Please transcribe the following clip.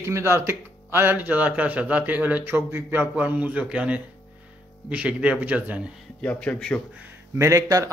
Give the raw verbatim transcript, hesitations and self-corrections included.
Çekimi de artık ayarlayacağız arkadaşlar. Zaten öyle çok büyük bir akvaryumumuz yok yani, bir şekilde yapacağız yani. Yapacak bir şey yok. Melekler.